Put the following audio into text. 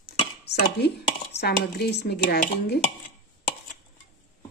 सभी सामग्री इसमें गिरा देंगे।